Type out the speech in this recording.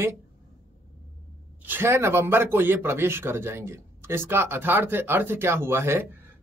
6 नवंबर को ये प्रवेश कर जाएंगे। इसका यथार्थ अर्थ क्या हुआ है?